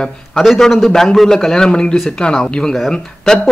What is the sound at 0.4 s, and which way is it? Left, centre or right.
A man's voice, centre.